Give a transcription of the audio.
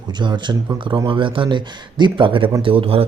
પૂજા અર્ચન પણ કરવામાં આવ્યા હતા અને દીપ પ્રાગટ્ય પણ તેઓ દ્વારા.